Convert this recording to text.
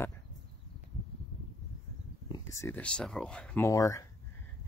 You can see there's several more.